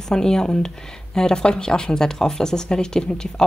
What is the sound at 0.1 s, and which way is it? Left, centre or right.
A woman's voice, centre.